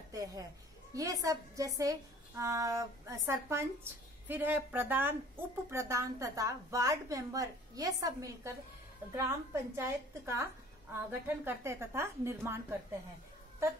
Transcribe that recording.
हैं। ये सब जैसे सरपंच, फिर है प्रधान, उप प्रधान तथा वार्ड मेंबर, ये सब मिलकर ग्राम पंचायत का गठन करते हैं तथा निर्माण करते हैं।